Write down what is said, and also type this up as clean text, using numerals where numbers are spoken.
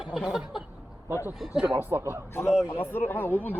맞췄어? 진짜 말았어 아까. 아까 한 5분.